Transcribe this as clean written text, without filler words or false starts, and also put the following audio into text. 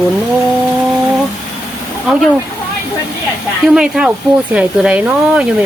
โอ้ เอาอยู่ ไม่เท่าปู่สิให้ตัวใดเนาะอยู่